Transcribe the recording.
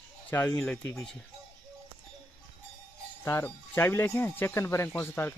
चाबी नहीं लगती पीछे। तार चाबी लेके हैं, चेक करना पड़ेगा कौन सा तार।